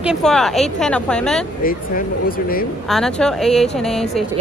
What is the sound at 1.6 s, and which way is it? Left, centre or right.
Speech, left.